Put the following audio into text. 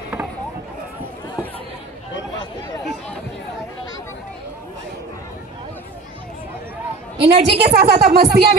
Energy के साथ साथ अब मस्तियां।